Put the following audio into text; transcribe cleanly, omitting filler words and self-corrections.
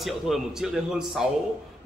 Triệu thôi, một chiếc đến hơn 6.